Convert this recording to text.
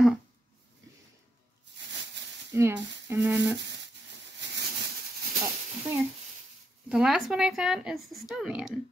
Yeah, and then, oh, come here. The last one I found is the snowman.